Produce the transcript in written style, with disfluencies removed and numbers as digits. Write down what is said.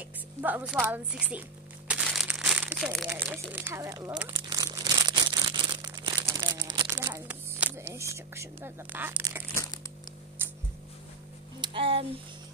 Bottom smaller than 16. So yeah, this is how it looks. And then it has the instructions at the back.